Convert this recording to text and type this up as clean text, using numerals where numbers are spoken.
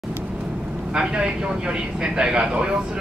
波の影響により船体が動揺する。